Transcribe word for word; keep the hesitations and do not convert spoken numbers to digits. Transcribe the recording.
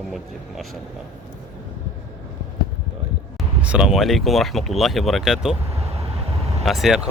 মসজিদ, মাশাআল্লাহ। আসসালামু আলাইকুম রহমতুল্লাহ বরকাত। আছি এখন।